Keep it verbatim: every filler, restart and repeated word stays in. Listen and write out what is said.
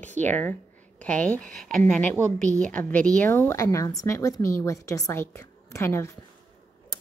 Here, okay? And then it will be a video announcement with me with just like kind of